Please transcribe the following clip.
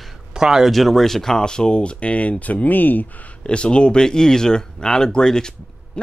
Prior generation consoles, and to me, it's a little bit easier. Not a great